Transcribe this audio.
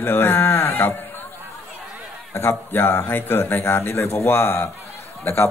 เลยนะครับ อย่าให้เกิดในงานนี้เลยเพราะว่า นะครับ